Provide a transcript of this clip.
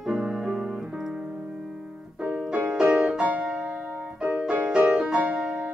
(no speech)